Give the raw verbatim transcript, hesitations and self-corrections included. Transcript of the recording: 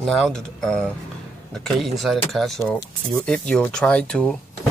Now the, uh, the key inside the car. So you if you try to.